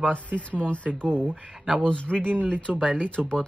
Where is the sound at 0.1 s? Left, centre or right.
Left.